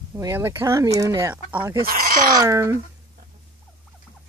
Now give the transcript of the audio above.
We have a commune at August Farm.